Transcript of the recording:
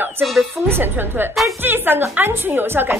结果被风险劝退。但是这三个安全有效改。